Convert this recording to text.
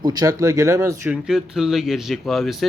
Uçakla gelemez çünkü tırla gelecek abisi.